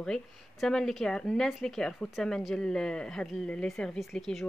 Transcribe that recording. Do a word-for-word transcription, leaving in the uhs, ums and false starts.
الثمن اللي كيعرف الناس اللي كيعرفوا الثمن ديال هاد les services اللي كيجيو.